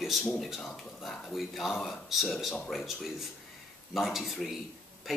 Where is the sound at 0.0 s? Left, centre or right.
Centre.